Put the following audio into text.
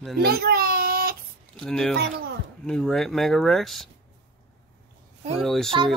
And then Mega Rex. The new Mega Rex. Really sweet.